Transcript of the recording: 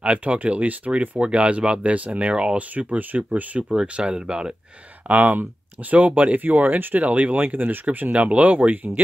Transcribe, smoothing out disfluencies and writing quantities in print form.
I've talked to at least 3 to 4 guys about this, and they are all super, super, super excited about it. But if you are interested, I'll leave a link in the description down below where you can get